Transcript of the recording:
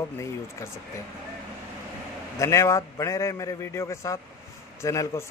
नहीं यूज कर सकते। धन्यवाद, बने रहे मेरे वीडियो के साथ। चैनल को।